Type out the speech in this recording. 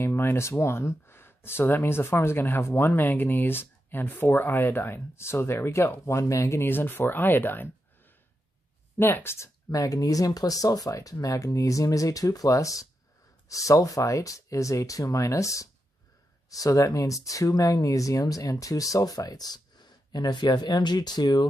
-1. So that means the formula is going to have 1 manganese and 4 iodine. So there we go, 1 manganese and 4 iodine. Next, magnesium plus sulphite. Magnesium is a 2 plus, sulphite is a 2 minus. So that means 2 magnesiums and 2 sulphites. And if you have Mg2